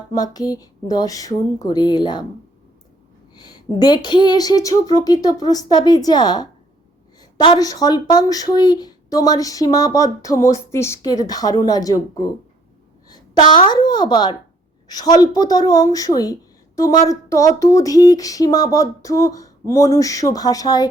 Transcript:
আত্মাকে দর্শন করে এলাম। দেখে এসেছ প্রকৃত প্রস্তাবে যা, তার স্বল্পাংশই তোমার সীমাবদ্ধ মস্তিষ্কের ধারণাযোগ্য। তারও আবার স্বল্পতর অংশই তোমার ততোধিক সীমাবদ্ধ মনুষ্য ভাষায়।